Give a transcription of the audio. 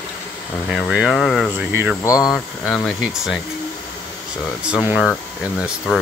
And here we are, there's a heater block and the heatsink. So it's somewhere in this throat.